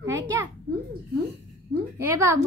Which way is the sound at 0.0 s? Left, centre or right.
Centre.